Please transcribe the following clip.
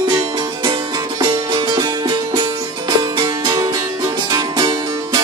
(no speech)